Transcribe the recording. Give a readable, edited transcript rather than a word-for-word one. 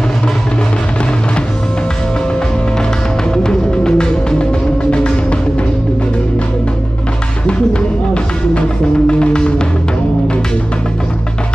जितने आशिक न सानू।